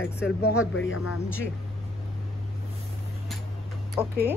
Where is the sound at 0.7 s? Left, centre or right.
Left.